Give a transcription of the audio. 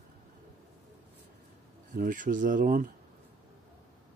And which was that one?